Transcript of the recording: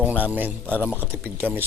Namin para makatipid kami.